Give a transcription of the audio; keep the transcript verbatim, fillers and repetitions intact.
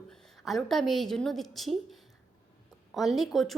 আলুটা আমি এই জন্য দিচ্ছি, অনলি কচু।